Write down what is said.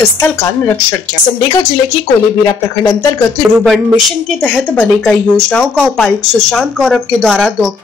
स्थल का निरीक्षण किया। सिमडेगा जिले की कोलेबिरा प्रखंड अंतर्गत रुबन मिशन के तहत बने कई योजनाओं का उपायुक्त सुशांत गौरव के द्वारा 2